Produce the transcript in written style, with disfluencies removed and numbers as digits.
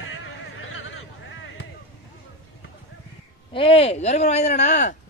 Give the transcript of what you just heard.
ஏய் ஜொரபுரம் வாங்கிதானா?